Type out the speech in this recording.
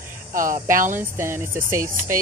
balanced and it's a safe space.